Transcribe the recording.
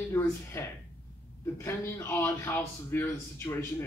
To his head, depending on how severe the situation